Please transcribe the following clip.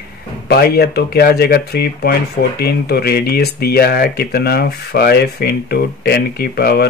पाई है तो क्या आ जाएगा 3.14, तो रेडियस दिया है कितना 5 × 10 की पावर।